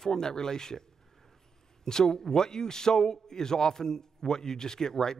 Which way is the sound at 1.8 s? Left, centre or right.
Left.